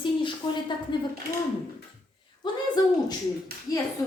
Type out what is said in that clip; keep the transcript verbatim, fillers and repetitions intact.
Школі так не виконують. Вони заучують. Є.